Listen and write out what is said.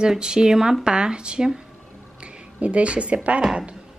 Eu tire uma parte e deixe separado.